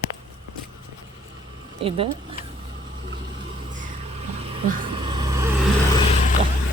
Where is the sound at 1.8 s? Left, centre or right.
Centre.